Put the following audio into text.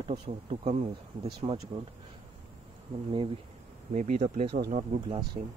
So to come this much good, maybe the place was not good last time.